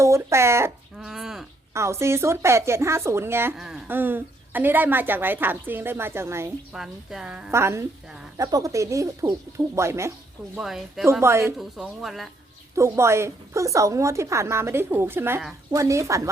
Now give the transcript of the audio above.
08 อืม อ้าว408750ไง อ่า อืมอันนี้ได้มาจากไหนถามจริงได้มาจากไหน ฝันจ้า ฝัน จ้า แล้วปกตินี่ถูกบ่อยไหม ถูกบ่อย แต่ ถูกบ่อย ว่าไม่ได้ถูกสองงวดละ ถูกบ่อยเพิ่งสองงวดที่ผ่านมาไม่ได้ถูกใช่ไหม จ้ะ งวดนี้ฝัน